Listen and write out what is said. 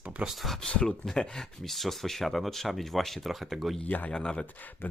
Po prostu absolutne mistrzostwo świata. No trzeba mieć właśnie trochę tego jaja, nawet.